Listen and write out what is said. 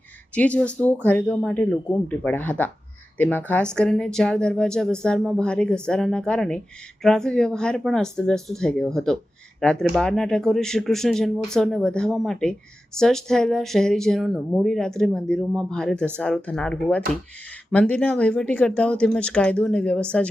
ચીજવસ્તુઓ ખરીદવા માટે લોકો ઉમટી પડ્યા હતા. તેમાં ખાસ કરીને ચાર દરવાજા વિસ્તારમાં ભારે ઘસારાના કારણે ટ્રાફિક વ્યવહાર પણ અસ્તવ્યસ્ત થઈ ગયો હતો. રાત્રે 12ના ટકોરે શ્રીકૃષ્ણ જન્મોત્સવને વધાવવા માટે સજ્જ થયેલા શહેરીજનોનો મોડી રાત્રે મંદિરોમાં ભારે ધસારો થનાર હોવાથી મંદિરના વહીવટીકર્તાઓ તેમજ કાયદો અને વ્યવસ્થા.